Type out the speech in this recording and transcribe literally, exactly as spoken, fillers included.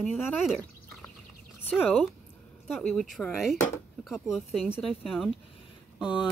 Any of that either. So, I thought we would try a couple of things that I found on.